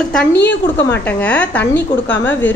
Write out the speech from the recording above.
தண்ணியே கொடுக்க மாட்டேங்க. தண்ணி கொடுக்காம வெறும்